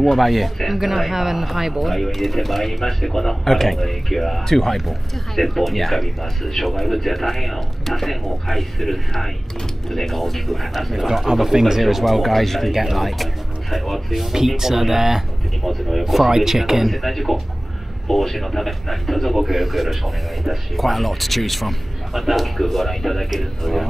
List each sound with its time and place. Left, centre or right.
0.0 s speech: centre
4.7 s speech: centre
11.8 s speech: centre
15.6 s speech: centre
16.3 s speech: centre
16.8 s speech: centre